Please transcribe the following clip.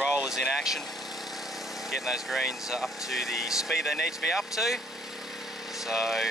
Rollers in action, getting those greens up to the speed they need to be up to. So.